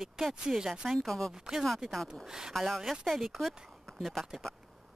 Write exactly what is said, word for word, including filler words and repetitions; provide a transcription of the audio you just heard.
Cathy et Jacinthe qu'on va vous présenter tantôt. Alors, restez à l'écoute, ne partez pas.